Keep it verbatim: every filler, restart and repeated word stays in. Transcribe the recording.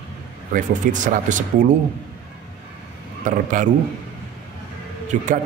Revofit seratus sepuluh terbaru juga.